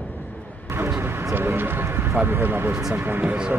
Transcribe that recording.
So you probably heard my voice at some point.